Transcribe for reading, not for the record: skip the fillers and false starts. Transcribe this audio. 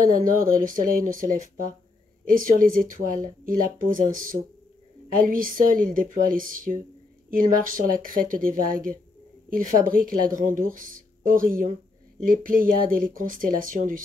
Un ordre et le soleil ne se lève pas, et sur les étoiles il appose un sceau. À lui seul il déploie les cieux, il marche sur la crête des vagues, il fabrique la grande Ourse, Orion, les Pléiades et les constellations du